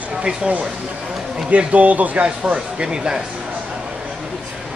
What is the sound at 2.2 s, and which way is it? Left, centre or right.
Speech, right.